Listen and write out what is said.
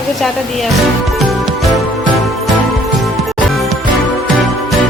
ওকে চাটা দিয়ে আসি।